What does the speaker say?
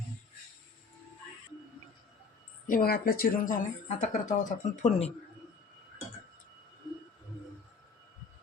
हे बघा, आपलं चिरून झालं आहे. आता करत आहोत आपण फोडणी.